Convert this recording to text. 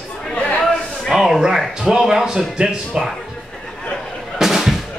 All right, 12 ounce of Dead Spot.